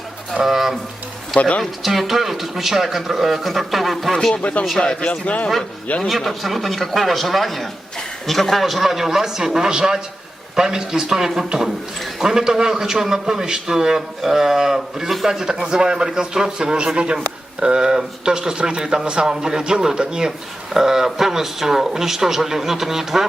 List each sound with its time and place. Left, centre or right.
0.4 s speech: centre
1.4 s speech: left
1.8 s speech: centre
4.8 s speech: left
5.2 s speech: left
6.0 s a man's voice: centre